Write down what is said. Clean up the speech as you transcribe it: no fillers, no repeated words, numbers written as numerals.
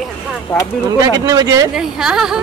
तो आप भी रुको ना। उनका कितने बजे है? नहीं, हाँ।